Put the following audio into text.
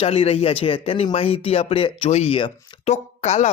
ચાલી રહ્યા છે તેની માહિતી આપણે જોઈએ તો કાલા.